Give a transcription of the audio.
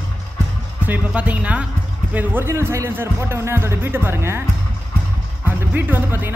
So இப்போ பார்த்தீங்கன்னா இப்போ இது ஒரிஜினல் சைலன்சர் போட்ட உடனே அதோட பீட்டை பாருங்கள். அந்த பீட் வந்து பார்த்தீங்கன்னா.